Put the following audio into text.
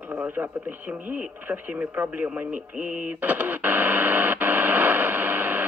Западной семьи со всеми проблемами. И.